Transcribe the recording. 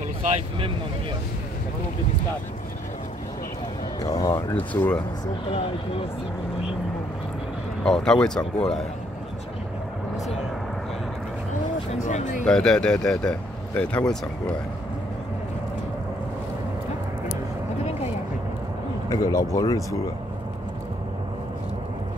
有哈，日出了。哦，它会转过来。对对对对对对，它会转过来。我这边可以啊。那个老婆日出了。